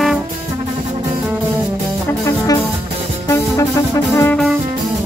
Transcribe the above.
(no speech)